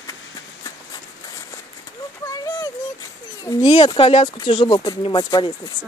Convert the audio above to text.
Ну, по лестнице. Нет, коляску тяжело поднимать по лестнице.